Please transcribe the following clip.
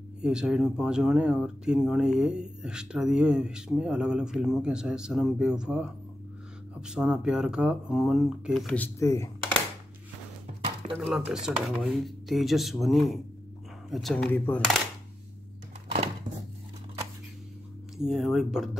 ये साइड में 5 गाने और 3 गाने ये एक्स्ट्रा दिए हैं इसमें अलग अलग फिल्मों के, शायद सनम बेवफा, अफसाना प्यार का, अमन के फरिश्ते। अगला कैसेट है भाई तेजस्वनी HMV पर। ये है भाई।